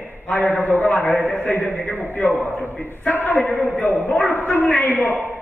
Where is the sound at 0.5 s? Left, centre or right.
Left.